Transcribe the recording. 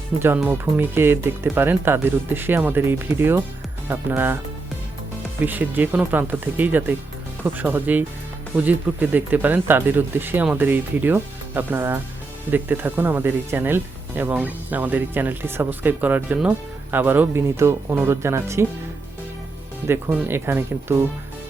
জন্মভূমিকে দেখতে পারেন তাদের উদ্দেশ্যে আমাদের এই ভিডিও। আপনারা বিশ্বের যে কোনো প্রান্ত থেকেই যাতে খুব সহজেই উজিরপুরকে দেখতে পারেন তাদের উদ্দেশ্যে আমাদের এই ভিডিও। আপনারা দেখতে থাকুন আমাদের এই চ্যানেল এবং আমাদের এই চ্যানেলটি সাবস্ক্রাইব করার জন্য আবারও বিনীত অনুরোধ জানাচ্ছি। দেখুন, এখানে কিন্তু